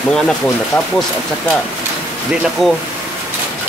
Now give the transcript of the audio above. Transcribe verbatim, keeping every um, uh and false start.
Mga anak ko natapos at saka di na ko.